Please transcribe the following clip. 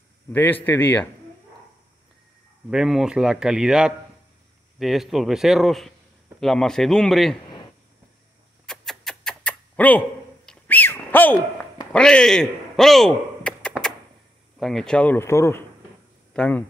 De este día. Vemos la calidad de estos becerros, la macedumbre. ¡Bro! ¡Au! ¡Órale! ¡Bro! Están echados los toros, están.